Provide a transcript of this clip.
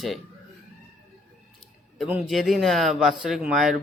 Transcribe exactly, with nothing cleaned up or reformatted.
এবং যেদিন বাৎসরিক মায়ের।